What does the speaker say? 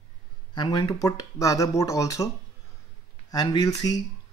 I'm going to put the other boat also and we'll see.